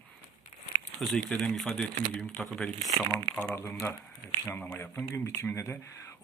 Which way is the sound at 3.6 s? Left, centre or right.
Left.